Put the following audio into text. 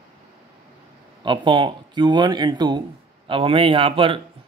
Upon Q1 into, अब हमें यहाँ पर।